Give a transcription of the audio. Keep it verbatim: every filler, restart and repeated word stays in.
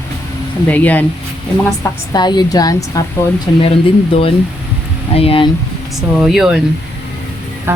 Sabi, ayan. May mga stocks tayo dyan sa karton. Dyan, meron din doon. Ayan. So, yun.